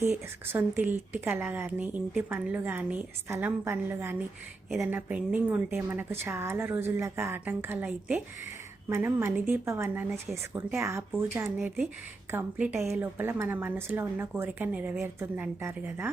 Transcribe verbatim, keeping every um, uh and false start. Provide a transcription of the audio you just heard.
సొంత ఇంటి కళ కానీ, ఇంటి పనులు కానీ, స్థలం పనులు కానీ ఏదన్నా పెండింగ్ ఉంటే మనకు చాలా రోజుల దాకా ఆటంకాలు అయితే మనం మణిదీప వర్ణన చేసుకుంటే ఆ పూజ అనేది కంప్లీట్ అయ్యే లోపల మన మనసులో ఉన్న కోరిక నెరవేరుతుంది అంటారు కదా.